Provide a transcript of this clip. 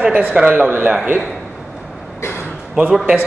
Test करायला लावलेल्या आहेत. मग जो टेस्ट.